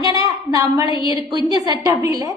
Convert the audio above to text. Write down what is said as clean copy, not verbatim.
അങ്ങനെ നമ്മൾ ഈ ഒരു കുഞ്ഞു സെറ്റപ്പില്.